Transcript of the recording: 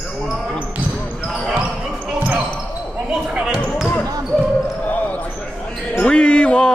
We want.